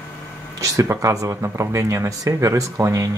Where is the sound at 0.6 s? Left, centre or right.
Right.